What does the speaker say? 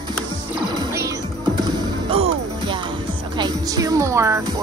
Please. Oh, yes. Okay, two more.